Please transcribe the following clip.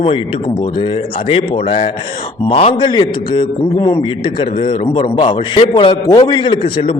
இட்டுக்கும் போது அதே போல மாங்கல்யத்துக்கு குங்குமம் இட்டுக்கிறது ரொம்ப ரொம்ப அவசியம். அதே போல கோவில்களுக்கு செல்லும்.